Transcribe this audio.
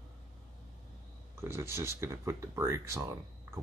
Because it's just going to put the brakes on.